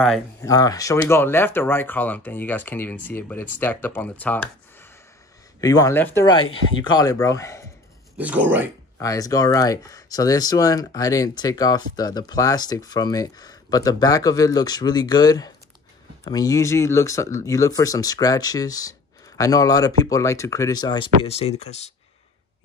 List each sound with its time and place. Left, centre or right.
0.4 s speech: centre
8.2 s speech: centre
9.0 s speech: centre